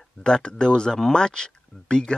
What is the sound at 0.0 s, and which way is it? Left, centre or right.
Speech, centre.